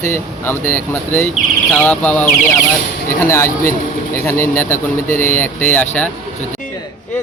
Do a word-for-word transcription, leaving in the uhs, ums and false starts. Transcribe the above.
আমাদের একমাত্রই চাওয়া পাওয়া উনি আবার এখানে আসবেন, এখানে নেতাকর্মীদের এই একটাই আশা।